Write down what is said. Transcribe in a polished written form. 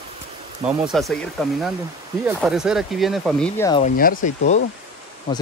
Vamos a seguir caminando. Sí, al parecer aquí viene familia a bañarse y todo.